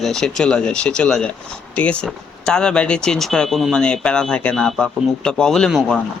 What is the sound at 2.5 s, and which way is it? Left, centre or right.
Speech, centre.